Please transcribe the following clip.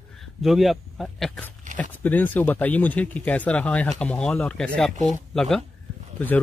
जो भी आप एक्सपीरियंस है वो बताइए मुझे कि कैसा रहा यहाँ का माहौल और कैसे आपको लगा, तो ज़रूर।